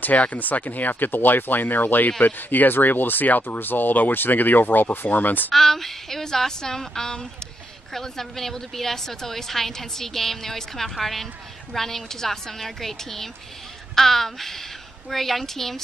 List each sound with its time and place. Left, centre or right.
0.0 s speech: left
5.5 s a woman's voice: centre